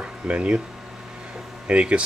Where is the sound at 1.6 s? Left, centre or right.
Right.